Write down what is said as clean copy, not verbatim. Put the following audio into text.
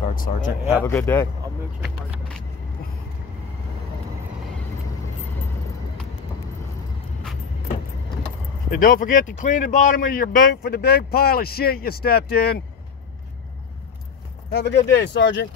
Card, Sergeant. Have a good day. I'll make sure my And don't forget to clean the bottom of your boot for the big pile of shit you stepped in. Have a good day, Sergeant.